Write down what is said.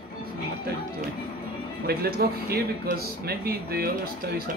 What are you doing? Wait, let's go here because maybe the other star is.